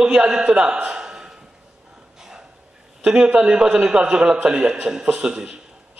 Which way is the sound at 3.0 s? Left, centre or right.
Centre.